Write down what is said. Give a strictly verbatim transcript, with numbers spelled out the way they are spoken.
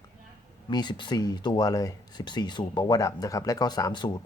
มี สิบสี่ ตัวเลย สิบสี่ สูตรบอกว่าดับนะครับ และก็ สาม สูตร